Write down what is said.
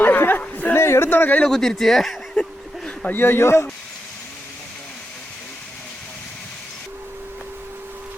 என்ன எடுத்தோட கையில குத்திருச்சு. ஐயோ ஐயோ.